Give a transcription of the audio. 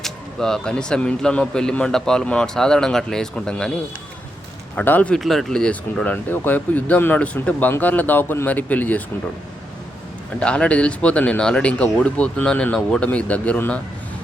కనీసం ఇంట్లోనో పెళ్లి మండపాలు మనం సాధారణంగా అట్లా వేసుకుంటాం. కానీ అడాల్ఫ్ హిట్లర్ ఎట్లా చేసుకుంటాడు అంటే, ఒకవైపు యుద్ధం నడుస్తుంటే బంకర్లో దాక్కుని మరీ పెళ్లి చేసుకుంటాడు. అంటే ఆల్రెడీ తెలిసిపోతాను, నేను ఆల్రెడీ ఇంకా ఓడిపోతున్నా, నేను నా ఓటమికి దగ్గరున్నా.